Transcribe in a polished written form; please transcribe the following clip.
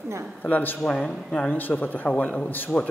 خلال أسبوعين يعني سوف تحول، أو أسبوع.